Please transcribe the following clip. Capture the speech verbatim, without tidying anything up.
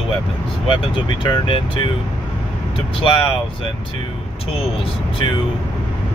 Weapons. Weapons will be turned into to plows and to tools, to